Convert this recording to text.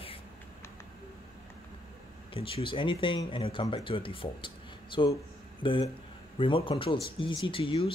You can choose anything and it'll come back to a default. So the remote control is easy to use.